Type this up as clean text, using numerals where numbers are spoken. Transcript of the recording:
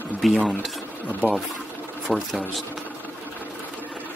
beyond, above 4,000.